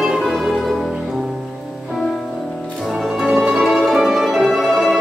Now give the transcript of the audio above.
(no speech)